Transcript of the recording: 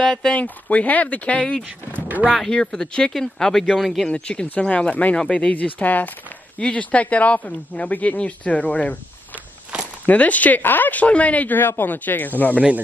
That thing. We have the cage right here for the chicken. I'll be going and getting the chicken somehow. That may not be the easiest task. You just take that off and, you know, be getting used to it or whatever. Now this chick, I actually may need your help on the chicken. I've not been eating the